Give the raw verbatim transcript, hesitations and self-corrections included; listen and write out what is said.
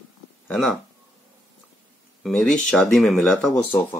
है ना, मेरी शादी में मिला था वो सोफा।